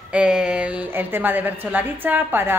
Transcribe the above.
El tema de Bertsolaritza para